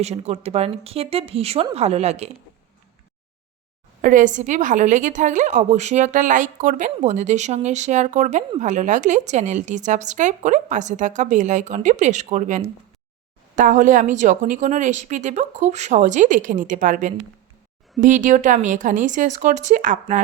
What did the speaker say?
করতে পারেন, খেতে ভীষণ ভালো লাগে। রেসিপি ভালো লেগে থাকলে অবশ্যই একটা লাইক করবেন, বন্ধুদের সঙ্গে শেয়ার করবেন। ভালো লাগলে চ্যানেলটি সাবস্ক্রাইব করে পাশে থাকা বেল আইকনটি প্রেস করবেন। তাহলে আমি যখনই কোনো রেসিপি দেব খুব সহজেই দেখে নিতে পারবেন। ভিডিওটা আমি এখানেই শেষ করছি। আপনার।